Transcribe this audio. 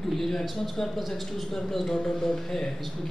ये जो x1 square plus x2 square plus dot dot dot है, इसको।